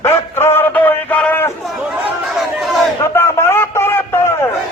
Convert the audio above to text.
বেকরার দুই গালে জুতা মারো তলে তলে।